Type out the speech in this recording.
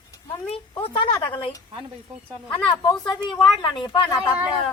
Mummy, पाऊस चालू होता का लई? हा ना बाई, पाऊस चालू. हा ना, पाऊस बी वाढला नाही. पण आता आपल्या.